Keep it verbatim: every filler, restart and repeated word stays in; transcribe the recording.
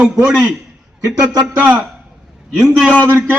கோடி கிட்டத்தட்ட இந்தியாவிற்கே.